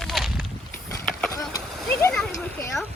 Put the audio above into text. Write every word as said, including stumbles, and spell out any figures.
어, 세 개나 해볼게요.